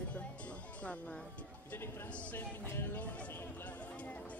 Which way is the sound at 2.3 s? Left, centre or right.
Left.